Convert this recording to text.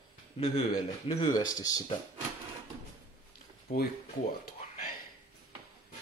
Lyhyesti sitä puikkua tuonne.